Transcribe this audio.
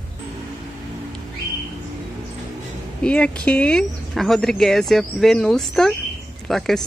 E aqui a Rodriguezia venusta, já que eu